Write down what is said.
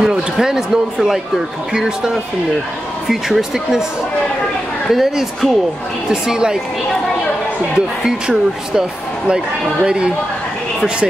You know, Japan is known for like their computer stuff and their futuristicness, and that is cool to see like the future stuff like ready for sale.